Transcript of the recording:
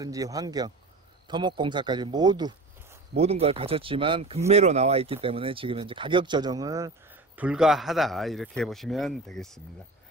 환경, 토목공사까지 모든 걸 갖췄지만 급매로 나와 있기 때문에 지금 현재 가격 조정은 불가하다, 이렇게 보시면 되겠습니다.